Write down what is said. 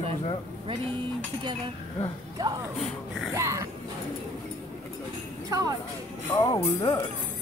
Ready, together, go! Yeah! Charge! Oh, look!